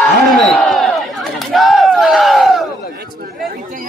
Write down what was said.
அருமை.